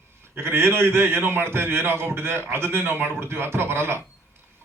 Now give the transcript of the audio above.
ಯಾಕಂದ್ರೆ ಏನೋ ಇದೆ, ಏನೋ ಮಾಡ್ತಾ ಇದ್ವಿ, ಏನೋ ಆಗೋಗ್ಬಿಟ್ಟಿದೆ, ಅದನ್ನೇ ನಾವು ಮಾಡ್ಬಿಡ್ತೀವಿ, ಆ ಥರ ಬರಲ್ಲ.